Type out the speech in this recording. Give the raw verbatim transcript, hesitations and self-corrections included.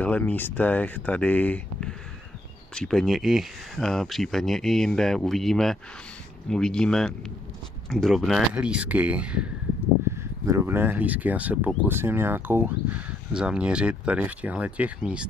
Místech, tady, případně i, případně i jinde. Uvidíme, uvidíme drobné hlízky. Drobné hlízky, já se pokusím nějakou zaměřit tady v těchto těch místech.